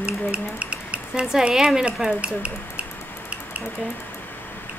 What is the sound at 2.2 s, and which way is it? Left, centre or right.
Speech, centre.